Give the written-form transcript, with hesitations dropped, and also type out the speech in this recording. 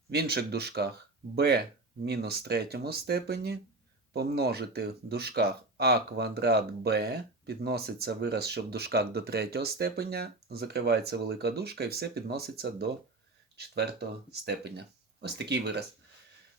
В інших дужках b в мінус третьому степені помножити в дужках а квадрат b, підноситься вираз, що в дужках, до третього степеня, закривається велика дужка і все підноситься до четвертого степеня. Ось такий вираз.